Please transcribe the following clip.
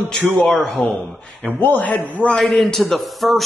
To our home, and we'll head right into the first